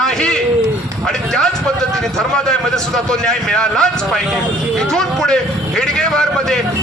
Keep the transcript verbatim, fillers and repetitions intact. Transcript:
नाही. आणि त्याच पद्धतीने धर्मादायमध्ये सुद्धा तो न्याय मिळालाच पाहिजे. इथून पुढे हेडगेवारमध्ये.